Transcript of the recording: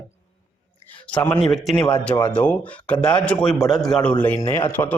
સામાન્ય વ્યક્તિની વાત જવા દો, કદાચ કોઈ બળદગાડું લઈને અથવા તો